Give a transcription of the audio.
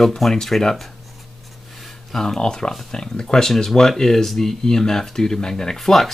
Pointing straight up all throughout the thing. And the question is, what is the EMF due to magnetic flux?